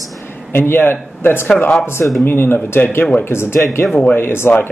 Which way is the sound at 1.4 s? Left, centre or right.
Left.